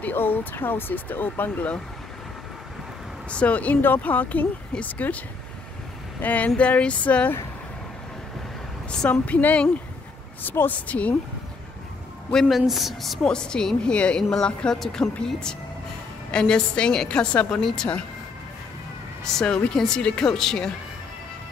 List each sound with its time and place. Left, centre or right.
0.0 s speech: left
3.3 s speech: left
6.2 s speech: left
9.2 s speech: left
12.4 s speech: centre
13.2 s speech: centre
17.6 s speech: centre
19.4 s speech: centre